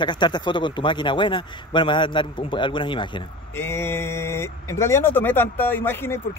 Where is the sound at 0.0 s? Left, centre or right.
Centre.